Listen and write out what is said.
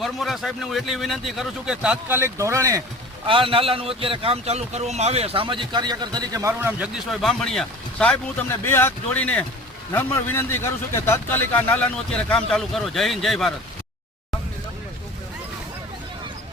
વરમોરા સાહેબને હું એટલી વિનંતી કરું છું કે તાત્કાલિક ધોરણે આ નાલાનું અત્યારે કામ ચાલુ કરવામાં આવે. સામાજિક કાર્યકર તરીકે મારું નામ જગદીશભાઈ બાંભણિયા. સાહેબ, હું તમને બે હાથ જોડીને નમ્ર વિનંતી કરું છું કે તાત્કાલિક આ નાલાનું અત્યારે કામ ચાલુ કરો. જય હિન્દ, જય ભારત.